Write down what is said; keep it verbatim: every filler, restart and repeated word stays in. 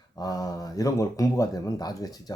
아, 이런 걸 공부가 되면 나중에 진짜.